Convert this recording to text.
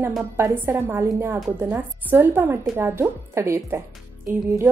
ನಮ್ಮ ಪರಿಸರ ಮಾಲಿನ್ಯ ಆಗೋದನ್ನು ಸ್ವಲ್ಪ ಮಟ್ಟಿಗಾದರೂ ತಡೆಯುತ್ತೆ. ಈ ವಿಡಿಯೋ.